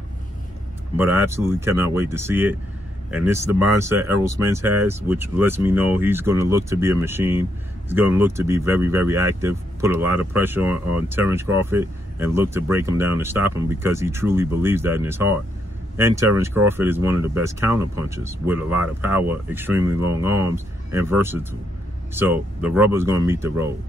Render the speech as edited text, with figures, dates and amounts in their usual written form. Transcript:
But I absolutely cannot wait to see it. And this is the mindset Errol Spence has, which lets me know he's going to look to be a machine. He's going to look to be very, very active, put a lot of pressure on Terence Crawford, and look to break him down and stop him because he truly believes that in his heart. And Terence Crawford is one of the best counterpunchers with a lot of power, extremely long arms, and versatile. So the rubber's going to meet the road.